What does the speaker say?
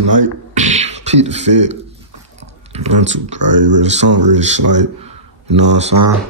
Night, Pete the fit. I'm too crazy, really, something really slight. You know what I'm saying?